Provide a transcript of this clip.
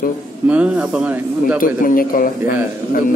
Apa mana? Untuk menyekolahkan Ya, untuk.